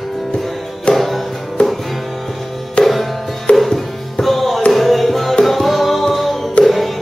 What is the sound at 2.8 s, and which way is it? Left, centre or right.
Music, centre.